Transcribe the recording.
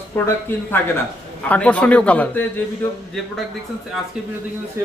Product কিন্তু থাকে না। আপনি গত আকর্ষণীয় colour। ভিডিওতে যে ভিডিও, যে প্রোডাক্ট দেখছেন, আজকে ভিডিওতে কিন্তু।